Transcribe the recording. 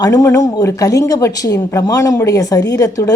அனுமனும் ஒரு கலிங்க பட்சியின் பிரமாணமுடைய சரீரத்துடன்.